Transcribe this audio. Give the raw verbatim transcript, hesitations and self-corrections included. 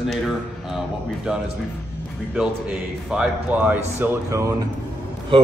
Uh, what we've done is we've we built a five ply silicone hose.